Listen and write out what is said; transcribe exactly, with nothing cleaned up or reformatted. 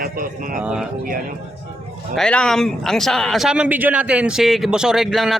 Ito, mga Ah. kuya, no? Kailangan ang, sa, ang samang video natin si Boss Orig lang natin.